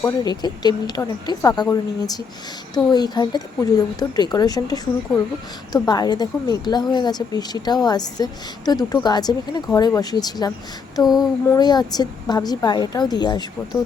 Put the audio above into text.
করে রেখে টেবিলটা অনেকটাই ফাঁকা করে নিয়েছি। তো এইখানটাতে পুজো দেবো, তো ডেকোরেশনটা শুরু করব। তো বাইরে দেখো মেঘলা হয়ে গেছে, বৃষ্টিটাও আসছে। তো দুটো গাছ আমি এখানে ঘরে বসিয়েছিলাম, তো মরে যাচ্ছে, ভাবছি বাইরেটাও দিয়ে আসবো। তো।